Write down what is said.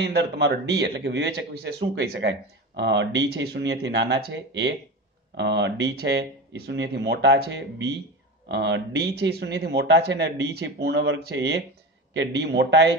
અંદર તમારો ડી એટલે કે વિવેચક વિશે શું કહી શકાય? ડી છે એ શૂન્યથી નાના છે એ, ડી છે એ શૂન્યથી મોટા છે બી, ડી છે એ શૂન્યથી મોટા છે ને ડી છે પૂર્ણ વર્ગ છે એ, કે ડી મોટા.